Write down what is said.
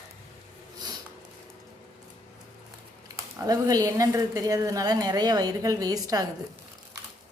அளவுகள் என்னன்றது தெரியாததுனால நிறைய வயிறுகள் வேஸ்ட் ஆகுது.